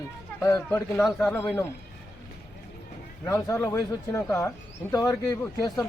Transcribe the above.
ఇప్పటికి 4 సార్లు పోయినాం. 4 సార్లు వయసు వచ్చినాక ఇంతవరకు చేస్తాం.